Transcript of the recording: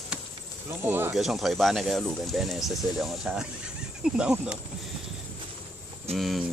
哦，佢像台灣那个路边边的，细细两个车，no no。